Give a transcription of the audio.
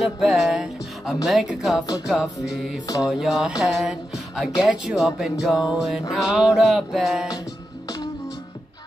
The bed. I make a cup of coffee for your head. I get you up and going out of bed.